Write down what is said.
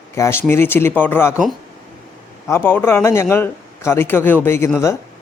Kashmiri chilli powder ആക്കും. ആ പൗഡറാണ് ഞങ്ങൾ കറിക്കൊക്കെ ഉപയോഗിക്കുന്നത്.